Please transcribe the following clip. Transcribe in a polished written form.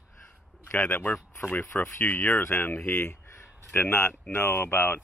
Guy that worked for me for a few years, and he did not know about